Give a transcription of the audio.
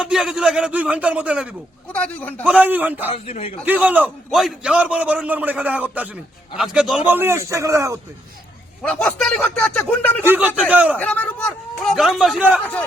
দিয়ে গেছিল এখানে 2 ঘন্টার মধ্যে এনে দিব। কোথায় 2 ঘন্টা? কোথায় 2 ঘন্টা? কি করলো? ওই যাওয়ার পরে বরেন বর্মন এখানে দেখা করতে আসেনি, আজকে দলবল নিয়ে এসছে এখানে দেখা করতে। ওরা মস্তানি করতে যাচ্ছে, গুন্ডামি কি করতে চায় ওরা? গ্রামের উপর গ্রামবাসীরা।